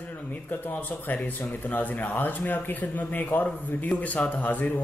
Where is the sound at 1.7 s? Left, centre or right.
Left.